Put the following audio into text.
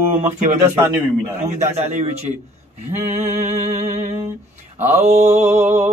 مخکې به دا ستا نوې مینه ده. هم دا ډالۍ وي چې او.